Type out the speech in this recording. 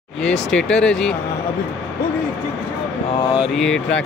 ये स्टेटर है जी और ये ट्रैक।